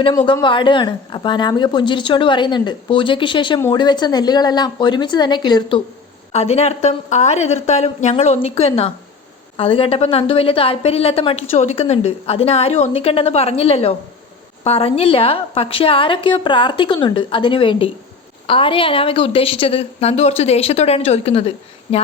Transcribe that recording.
പിന്നെ മുഖം വാടുകയാണ്. അപ്പോൾ അനാമിക പുഞ്ചിരിച്ചുകൊണ്ട് പറയുന്നുണ്ട്, പൂജയ്ക്ക് ശേഷം മൂടിവെച്ച നെല്ലുകളെല്ലാം ഒരുമിച്ച് തന്നെ കിളിർത്തു. അതിനർത്ഥം ആരെതിർത്താലും ഞങ്ങൾ ഒന്നിക്കുമെന്നാ. അത് കേട്ടപ്പോൾ നന്ദു വലിയ താല്പര്യമില്ലാത്ത മട്ടിൽ ചോദിക്കുന്നുണ്ട്, അതിനാരും ഒന്നിക്കണ്ടെന്ന് പറഞ്ഞില്ലല്ലോ. പറഞ്ഞില്ല, പക്ഷെ ആരൊക്കെയോ പ്രാർത്ഥിക്കുന്നുണ്ട് അതിനു വേണ്ടി. ആരെ അനാമിക ഉദ്ദേശിച്ചത്? നന്ദു കുറച്ച് ദേഷ്യത്തോടെയാണ് ചോദിക്കുന്നത്. ഞാൻ.